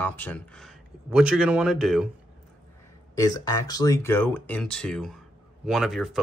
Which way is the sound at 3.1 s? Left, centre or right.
Centre.